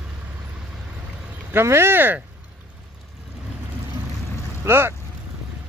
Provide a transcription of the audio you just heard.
Come here. Look.